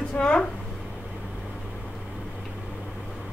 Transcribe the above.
छ।